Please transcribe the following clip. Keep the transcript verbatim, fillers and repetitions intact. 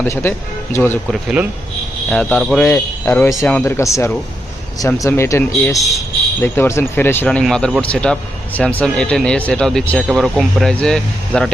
আমাদের সাথে যোগাযোগ করে ফেলুন। আহ, তারপরে রয়েছে আমাদের কাছে আরও স্যামসাং A ten S, দেখতে পাচ্ছেন, fresh running motherboard set up, Samsung A ten S. এটাও দিচ্ছে একেবারে কম প্রাইসে। যারা।